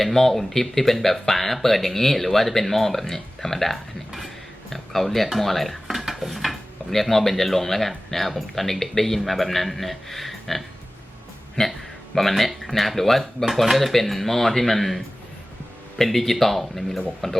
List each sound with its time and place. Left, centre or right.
0.0 s a man's voice: centre
6.0 s dishes: centre
6.9 s a man's voice: centre
11.6 s speech: centre
12.1 s a man's voice: centre